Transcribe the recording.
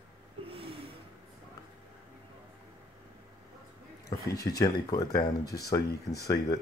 I think you should gently put her down and just so you can see that.